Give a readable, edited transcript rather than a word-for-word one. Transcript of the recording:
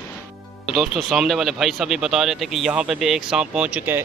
तो दोस्तों सामने वाले भाई साहब भी बता रहे थे कि यहाँ पे भी एक सांप पहुँच चुका है।